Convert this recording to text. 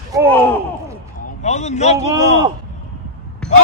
Oh! That was a knuckleball.